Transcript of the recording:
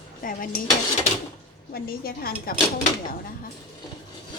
แต่วันนี้จะทานกับข้าวเหนียวนะคะ